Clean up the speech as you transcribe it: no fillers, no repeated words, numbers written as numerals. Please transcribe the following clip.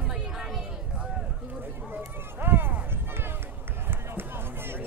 Like, he would be closer.